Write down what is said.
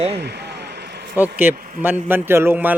ง ก็เก็บมันจะลงมา